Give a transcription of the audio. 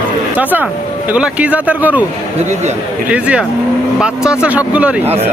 চাচা, এগুলা কি জাতের গরু? ফ্রিজিয়ান। বাচ্চা আছে সবগুলোরই?